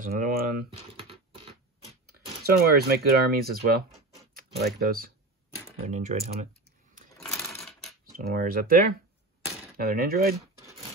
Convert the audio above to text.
There's another one. Stone Warriors make good armies as well. I like those. Another Nindroid helmet. Stone Warriors up there. Another Nindroid.